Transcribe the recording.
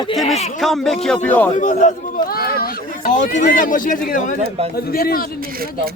Temiz comeback yapıyor. 6-1'den maçı gerçekten hadi. Hadi derin.